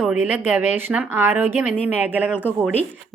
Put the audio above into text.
തൊഴിൽ, ഗവേഷണം, ആരോഗ്യം എന്നീ മേഖലകൾക്ക് കൂടി.